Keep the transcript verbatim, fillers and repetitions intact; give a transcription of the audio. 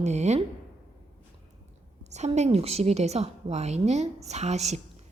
는 삼백육십이 돼서 y는 사십.